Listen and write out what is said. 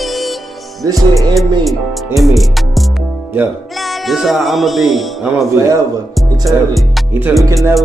This shit in me. In me. Yeah. This how I'ma be. I'ma be. Forever. Eternity. Eternity. You can never.